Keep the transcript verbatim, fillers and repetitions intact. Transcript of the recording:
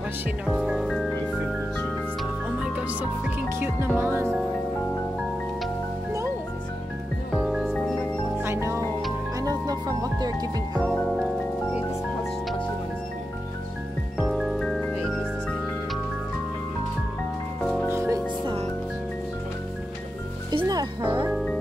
Oshi no Ko stuff. Oh my gosh, so freaking cute naman. No. No, it's from like I know. I know it's not from what they're giving out. Okay, this plush, plushy one is cute. Wait, who's this character? Who is that? Isn't that her?